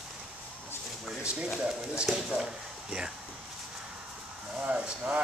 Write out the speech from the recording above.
Way to escape that, way to escape that. Yeah. Nice, nice.